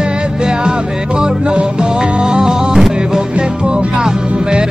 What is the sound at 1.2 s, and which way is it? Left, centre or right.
Music, right.